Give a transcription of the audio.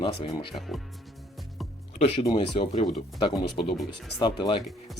На своєму шляху. Хто що думає з цього приводу та кому сподобалось, ставте лайки.